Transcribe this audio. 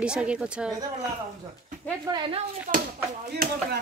सकेको छ।